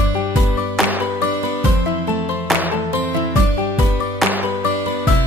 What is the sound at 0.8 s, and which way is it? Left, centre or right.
Music, centre.